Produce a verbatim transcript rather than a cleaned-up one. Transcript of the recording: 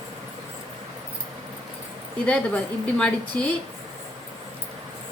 இதை இது இப்படி மடித்து.